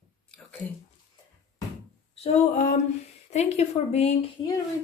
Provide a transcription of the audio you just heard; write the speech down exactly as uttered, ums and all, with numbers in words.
Okay. So, um, thank you for being here with